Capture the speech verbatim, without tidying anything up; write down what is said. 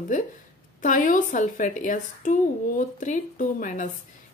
வந்து thiosulphate S two O three two minus.